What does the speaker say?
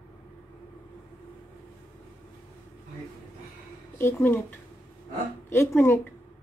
एक मिनट। हाँ? एक मिनट।